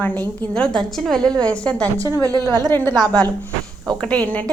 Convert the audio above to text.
అండి. ఇంక ఇందులో దంచిన వెల్లుల్లి వేస్తే దంచిన వెల్లుల్లి వల్ల రెండు లాభాలు. ఒకటి ఏంటంటే